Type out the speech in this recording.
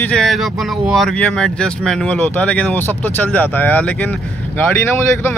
चीज़ें है जो अपन ORVM adjust manual होता है, लेकिन वो सब तो चल जाता है यार। लेकिन गाड़ी ना मुझे एकदम।